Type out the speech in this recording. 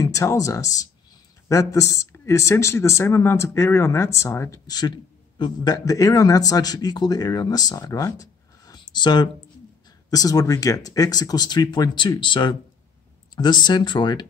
Tells us that this essentially the same amount of area on that side should, that the area on that side should equal the area on this side, right? So this is what we get, x equals 3.2. So this centroid